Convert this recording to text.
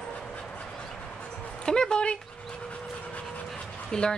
Come here, Bodie. He learned.